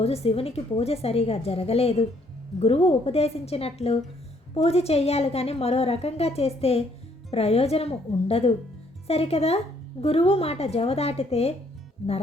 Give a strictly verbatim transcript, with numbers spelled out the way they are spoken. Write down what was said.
శివునికి పూజ సరిగా జరగలేదు. గురువు ఉపదేశించినట్లు పూజ చెయ్యాలి కానీ మరో రకంగా చేస్తే ప్రయోజనము ఉండదు. సరికదా గురువు మాట జవదాటితే నర.